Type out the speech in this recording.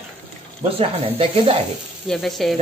بص يا حنان، ده كده اهي. يا باشا.